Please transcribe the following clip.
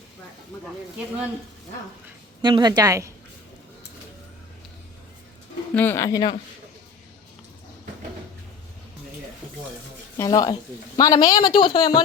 เก็บเงิน เงินบ่ทันจ่าย เนื้อพี่น้อง อร่อย มาละแม่ มาจุทำไม